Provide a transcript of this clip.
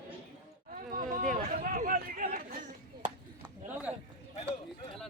देवा.